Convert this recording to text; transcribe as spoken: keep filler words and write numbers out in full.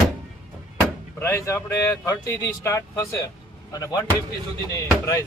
Price આપણે thirty થી start થશે અને વન ફિફ્ટી સુધીની પ્રાઇસ.